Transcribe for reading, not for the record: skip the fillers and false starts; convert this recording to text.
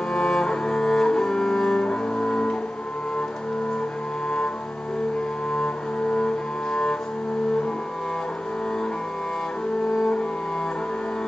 (no speech)